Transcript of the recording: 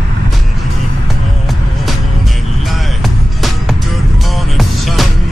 Good morning, light. Good morning, sun.